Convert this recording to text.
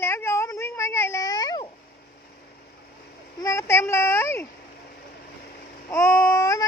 แล้วโยมันวิ่งมาใหญ่แล้ว มาเต็มเลย โอ้ยมา